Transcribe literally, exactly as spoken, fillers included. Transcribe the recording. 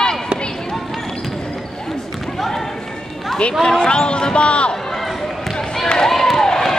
Keep control of the ball.